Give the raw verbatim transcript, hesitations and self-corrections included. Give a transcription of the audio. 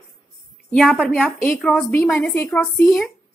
यहां पर भी आप A cross B minus A cross C है।